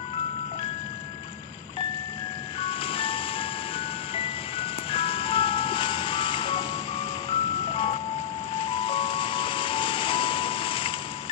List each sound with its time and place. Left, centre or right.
2.6 s music: left
7.2 s ice cream truck: left